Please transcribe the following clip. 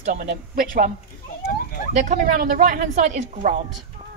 Dominant. Which one? They're coming round on the right-hand side is Grant.